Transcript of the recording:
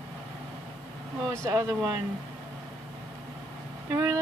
What was the other one? There were